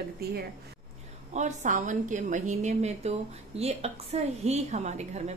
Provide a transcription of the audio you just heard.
लगती है। और सावन के महीने में तो ये अक्सर ही हमारे घर में।